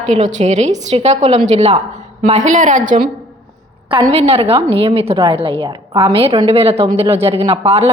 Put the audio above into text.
పార్టీలో చేరి శ్రీకాకుళం జిల్లా మహిళా రాజ్యం కన్వీనర్గా నియమితురాలయ్యారు. ఆమె 2009లో జరిగిన.